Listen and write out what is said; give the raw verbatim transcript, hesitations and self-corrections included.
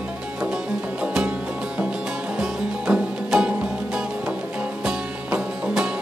(no speech)